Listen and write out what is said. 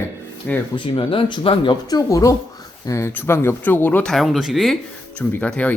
네, 보시면은 주방 옆쪽으로 다용도실이 준비가 되어.